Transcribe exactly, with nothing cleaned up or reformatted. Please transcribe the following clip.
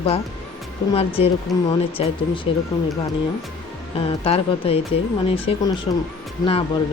তোমার যেরকম মনে চায় তুমি সেরকমই বানিও। তার কথা এটাই, মানে সে কোনো সময় না বলবে।